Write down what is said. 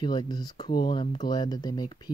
Feel like this is cool, and I'm glad that they make